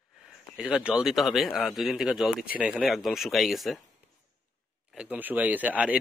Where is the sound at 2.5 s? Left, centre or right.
Centre.